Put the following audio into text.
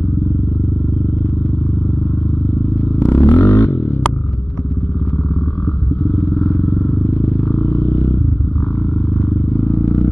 (no speech)